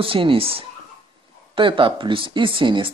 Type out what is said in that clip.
Cosinus thêta plus i sinus.